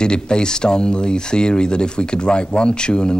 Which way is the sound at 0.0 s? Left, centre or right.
Left.